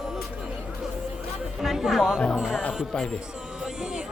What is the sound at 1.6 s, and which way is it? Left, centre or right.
Music, centre.